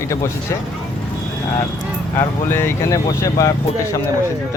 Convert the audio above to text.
এটা বসেছে। আর আর বলে এখানে বসে বা কোর্টের সামনে বসে, দুটো।